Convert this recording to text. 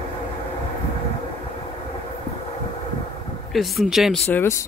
This is in James service.